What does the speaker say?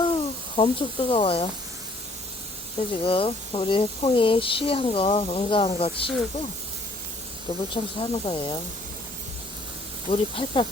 엄청 뜨거워요. 그래서 지금 우리 콩이 쉬한 거, 응가한 거 치우고 또 물청소 하는 거예요. 물이 팔팔.